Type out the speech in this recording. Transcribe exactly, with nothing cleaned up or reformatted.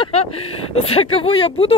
За кого я буду.